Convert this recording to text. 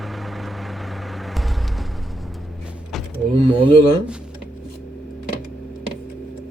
Oğlum ne oluyor lan?